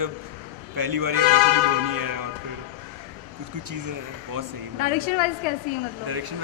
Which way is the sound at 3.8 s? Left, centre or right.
Right.